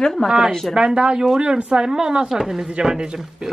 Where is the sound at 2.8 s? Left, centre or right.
Right.